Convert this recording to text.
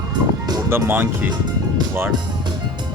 Burada monkey var.